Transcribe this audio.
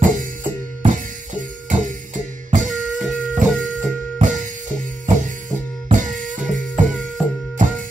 (no speech)